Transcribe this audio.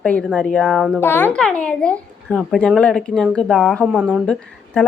ഇരുന്ന് അരിയാമെന്ന് പറഞ്ഞു. അപ്പോൾ ഞങ്ങൾ ഇടയ്ക്ക് ഞങ്ങൾക്ക് ദാഹം വന്നുകൊണ്ട്.